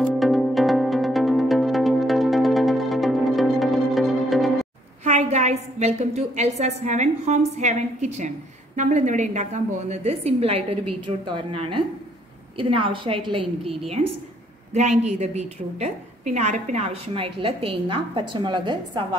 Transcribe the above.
Hi guys, welcome to Elsa's Heaven Homes Heaven Kitchen. നമ്മൾ ഇന്നിവിടെ ഉണ്ടാക്കാൻ പോകുന്നത് സിമ്പിളായിട്ടൊരു ബീട്രൂട്ട് തോരനാണ്. ഇതിനാവശ്യമായിട്ടുള്ള ഇൻഗ്രീഡിയൻസ്: ഗ്രൈൻഡ് ചെയ്ത ബീട്രൂട്ട്, പിന്നെ അരപ്പിനാവശ്യമായിട്ടുള്ള തേങ്ങ, പച്ചമുളക്, സവാള.